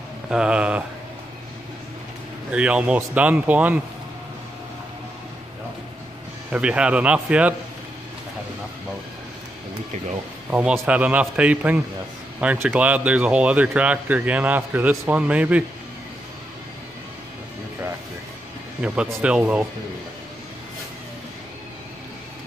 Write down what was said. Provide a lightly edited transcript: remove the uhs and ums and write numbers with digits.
Are you almost done, Tuan? Yeah. Have you had enough yet? I had enough about a week ago. Almost had enough taping? Yes. Aren't you glad there's a whole other tractor again after this one, maybe? That's your tractor. Yeah, but still though.